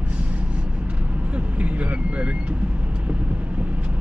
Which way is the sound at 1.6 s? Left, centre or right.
Right.